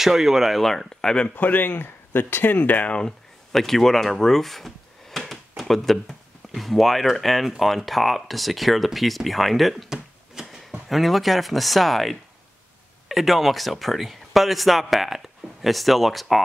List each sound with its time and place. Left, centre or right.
0.0 s speech: centre
1.3 s speech: left
3.0 s speech: centre
9.8 s computer keyboard: centre
10.9 s speech: centre